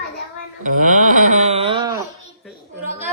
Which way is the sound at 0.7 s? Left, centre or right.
Right.